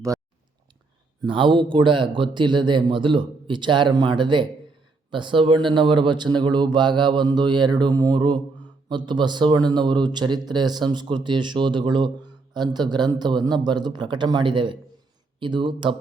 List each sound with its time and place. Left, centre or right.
1.2 s a man's voice: right